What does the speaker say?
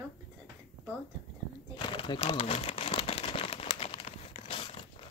Nope, both of them. Take all of them.